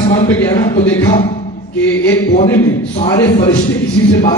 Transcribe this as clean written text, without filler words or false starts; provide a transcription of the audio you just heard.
आसमान पे गया ना तो देखा कि एक कोने में सारे फरिश्ते किसी से बात।